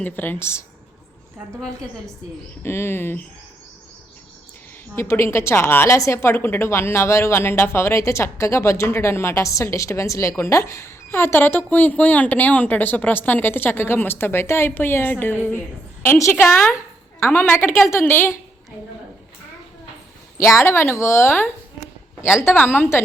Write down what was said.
Friends. పెద్దవాళ్ళకే తెలుస్తాయి ఇవి. ఇప్పుడు ఇంకా చాలాసేపు పడుకుంటాడు. 1 hour, 1.5 hour అయితే చక్కగా బజ్జుంటాడు అనమాట, అస్సలు డిస్టర్బెన్స్ లేకుండా. ఆ తర్వాత కుయ్ కుయ్ అంటూనే ఉంటాడు. సో ప్రస్తుతానికైతే చక్కగా ముస్తాబ్ అయితే అయిపోయాడు. ఎన్షిక, అమ్మమ్మ ఎక్కడికి వెళ్తుంది? ఏడవా నువ్వు? వెళ్తావా అమ్మమ్మతో?